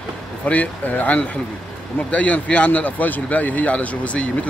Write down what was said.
وفريق عين الحلوة. ومبدئيا في عندنا الافواج الباقية هي على جهوزيه مثل.